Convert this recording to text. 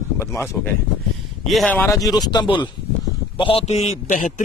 बदमाश हो गए। ये है हमारा जी रुस्तम बुल, बहुत ही बेहतरीन।